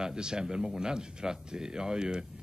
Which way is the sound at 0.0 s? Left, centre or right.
Right.